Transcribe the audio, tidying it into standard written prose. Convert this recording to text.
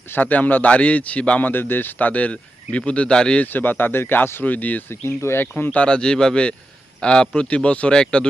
সাথে আমরা দাঁড়িয়েছি বা আমাদের দেশ তাদের বিপদে দাঁড়িয়েছে বা তাদেরকে আশ্রয় দিয়েছে, কিন্তু এখন তারা যেভাবে প্রতি বছর একটা।